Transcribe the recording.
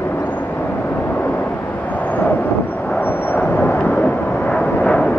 (no speech)